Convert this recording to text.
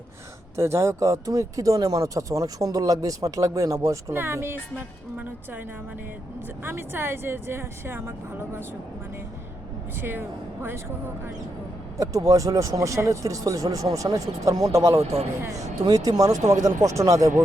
তো যাই হোক, তুমি কি ধরনের মানুষ চাচ্ছ? অনেক সুন্দর লাগবে, স্মার্ট লাগবে, না বয়স্ক লাগবে? না, আমি স্মার্ট মানুষ চাই না, মানে আমি চাই যে সে আমাকে ভালোবাসুক, মানে সে বয়স্ক হোক আর ই হোক। একটু বয়স হলেও সমস্যা নেই, 30-40 হলে সমস্যা নেই, শুধু তার মনটা ভালো হতে হবে। হ্যাঁ। তুমি ইতিম মানুষ, তোমাকে যেন কষ্ট না দেয়।